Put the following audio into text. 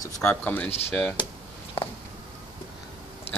Subscribe, comment, and share.